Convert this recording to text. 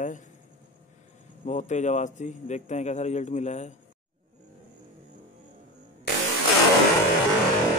है, बहुत तेज़ आवाज़ थी। देखते हैं कैसा रिजल्ट मिला है।